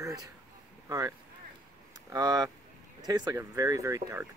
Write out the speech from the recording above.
All right. It tastes like a very, very dark